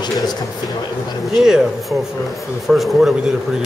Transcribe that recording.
You guys kind of figure out everybody? Yeah, for the first quarter, we did a pretty good.